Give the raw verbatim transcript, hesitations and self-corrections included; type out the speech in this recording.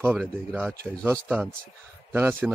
Povrede igrača, izostanci. Danas je na